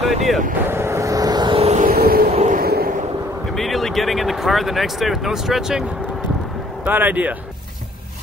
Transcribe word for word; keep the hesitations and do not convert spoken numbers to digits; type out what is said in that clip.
Idea. Immediately getting in the car the next day with no stretching? Bad idea.